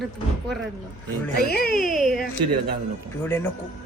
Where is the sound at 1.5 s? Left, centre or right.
Left.